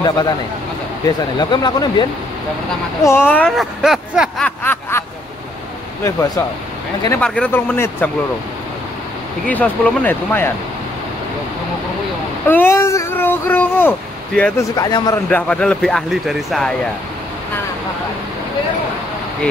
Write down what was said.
Pendapatane? Biasanya. Lah kowe mlakune mbiyen? Jam pertama terus. Wah. Luwih bosok. Nang kene parkirnya 3 menit jam 2. Iki iso 10 menit lumayan. Krungu-krungu yo. Oh, krungu-krungu. Dia itu sukanya merendah padahal lebih ahli dari saya. Nah. Oke.